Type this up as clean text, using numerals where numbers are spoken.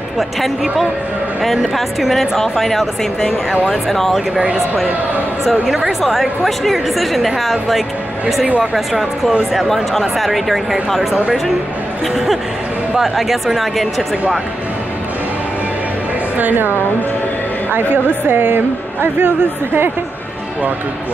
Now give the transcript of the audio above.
what, 10 people? And the past 2 minutes, I'll find out the same thing at once and I'll get very disappointed. So Universal, I question your decision to have like your CityWalk restaurants closed at lunch on a Saturday during Harry Potter celebration. But I guess we're not getting chips and guac. I know. I feel the same. I feel the same. Guac.